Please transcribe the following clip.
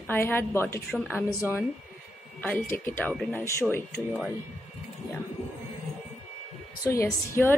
I had bought it from Amazon. I'll take it out and I'll show it to you all. Yeah. So yes, here